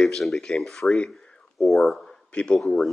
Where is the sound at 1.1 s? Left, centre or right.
Centre.